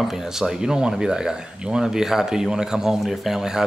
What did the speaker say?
It's like, you don't want to be that guy. You want to be happy. You want to come home to your family happy.